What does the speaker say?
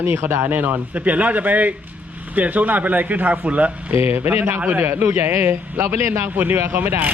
นี่เขาด่าแน่นอน จะเปลี่ยนแล้วจะไปเปลี่ยนช่วงหน้าเป็นอะไรขึ้นทางฝุ่นแล้ว เออไปเล่นทางฝุ่นดีกว่าลูกใหญ่เออเราไปเล่นทางฝุ่นดีกว่าเขาไม่ด่า